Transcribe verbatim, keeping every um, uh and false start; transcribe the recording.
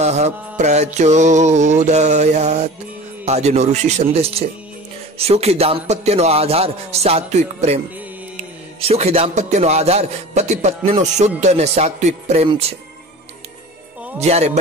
પ્રચોદયાત. આજનો ઋષિ સંદેશ છે, સુખી દાંપત્યનો આધાર સાત્વિક પ્રેમ. સુખી દાંપત્યનો આધાર પતિ પત્નીનો શુદ્ધ અને સાત્વિક પ્રેમ છે. જ્યારે